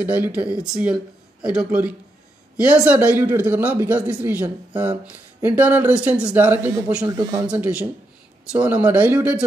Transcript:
Dilute HCl, hydrochloric. ஏன் sir dilute எடுத்துக்கிறோம்னா, because this reason, internal resistance is directly proportional to concentration. So நம்ம diluted.